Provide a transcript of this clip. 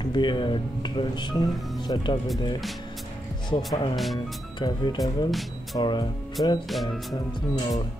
Be a traditional setup with a sofa and coffee table, or perhaps a something more.